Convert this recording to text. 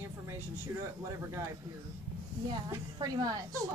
Information, shoot at whatever guy appears. Yeah, pretty much.